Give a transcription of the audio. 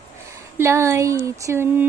लाई चुन।